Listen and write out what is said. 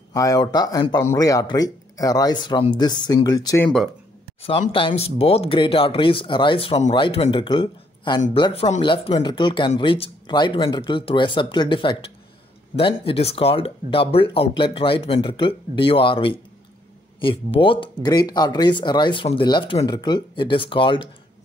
Aorta and pulmonary artery arise from this single chamber. Sometimes both great arteries arise from right ventricle and blood from left ventricle can reach right ventricle through a septal defect. Then it is called double outlet right ventricle, DORV. If both great arteries arise from the left ventricle, it is called